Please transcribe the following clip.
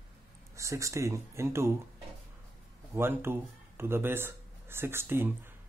16 into 1 2 to the base 16.